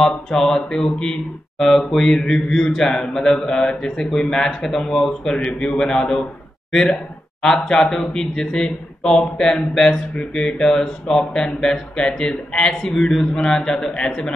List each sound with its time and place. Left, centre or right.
0.0 s a man's voice: centre
10.6 s a man's voice: centre